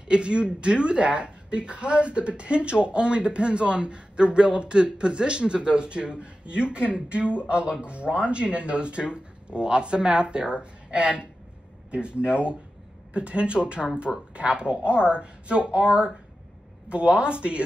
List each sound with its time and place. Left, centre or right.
0.1 s a woman's voice: right